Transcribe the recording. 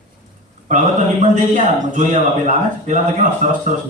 પણ હવે તો નિબંધ ક્યાં જોઈએ એવા પેલા આવે છે. પેલા તો કેવા સરસ સરસ.